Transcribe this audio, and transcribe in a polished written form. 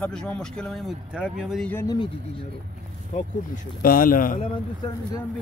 قبلش ما مشکل ما این بود، طرف میامد اینجا نمی‌دید اینا رو، پاکوب می‌شد. بله. حالا من دوست دارم اینجا.